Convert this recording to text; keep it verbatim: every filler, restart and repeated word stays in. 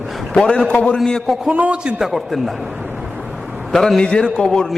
পরের কবর নিয়ে কখনো চিন্তা করতেন না, তারা নিজের কবর।